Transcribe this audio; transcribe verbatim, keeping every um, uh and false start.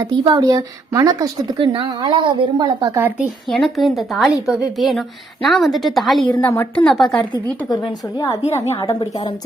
தீபாவுடைய மன கஷ்டத்துக்கு நான் ஆளாக விரும்பலப்பா கார்த்தி, எனக்கு இந்த தாலி இப்போவே வேணும், நான் வந்துட்டு தாலி இருந்தால் மட்டும்தான்ப்பா கார்த்தி வீட்டுக்கு வருவேன்னு சொல்லி அபிராமி அடம் பிடிக்க ஆரம்பிச்சு.